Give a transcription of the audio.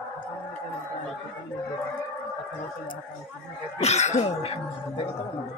(no speech)